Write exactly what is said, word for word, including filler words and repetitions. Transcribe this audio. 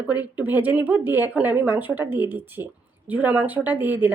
করে একটু ভেজে নিব। দিয়ে এখন আমি মাংসটা দিয়ে দিচ্ছি, ঝুরা মাংসটা দিয়ে দিলাম।